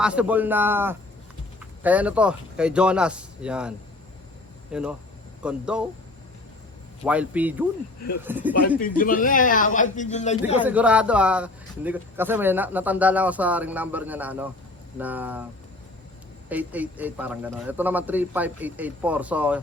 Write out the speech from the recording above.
Possible na kay ano to, kay Jonas. Yan. You know, Condo. Wild Pigeon. One pigeon man lang eh. One pigeon lang Hindi ko sigurado ha. Hindi ko, kasi may natanda lang ako sa ring number niya na ano, na 888 parang gano'n. Ito naman 35884. So,